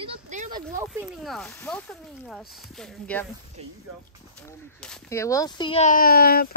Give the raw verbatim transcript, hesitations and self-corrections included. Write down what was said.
They're like welcoming us, welcoming us there. Yep. Okay, you go. And we'll meet you. Yeah, we'll see ya.